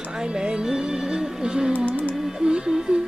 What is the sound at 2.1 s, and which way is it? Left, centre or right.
Music, centre.